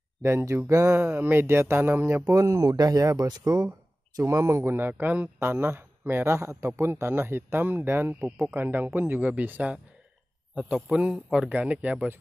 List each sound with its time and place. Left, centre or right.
0.2 s speech: right
0.9 s speech: right
2.2 s speech: right
3.3 s speech: right
4.2 s speech: right
9.3 s speech: centre
11.4 s speech: right